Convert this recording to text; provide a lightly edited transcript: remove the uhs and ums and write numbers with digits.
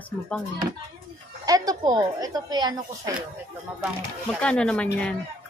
Mas mabango. Ito po yung ano ko sa'yo. Ito, mabango po. Magkano naman yan?